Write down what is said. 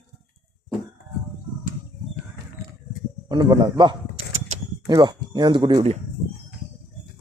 ஒன்றும் பண்ணாது. வா, நீ வா, நீ வந்து குடி குடி.